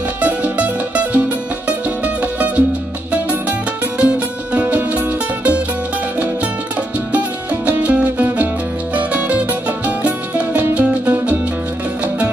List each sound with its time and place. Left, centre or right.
0.2 s music: right
7.6 s music: right